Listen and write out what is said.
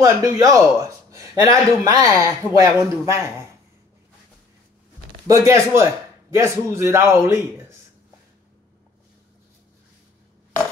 Want to do yours. And I do mine the way I want to do mine. But guess what? Guess whose it all is?